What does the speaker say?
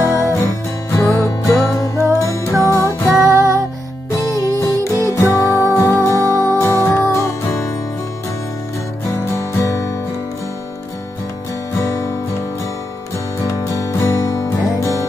心の旅人。何